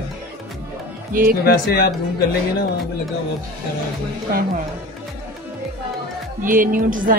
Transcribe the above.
ये वैसे आप जूम कर लेंगे ना, वहाँ पे लगा हुआ। हाँ, ये न्यू डिज़ाइन।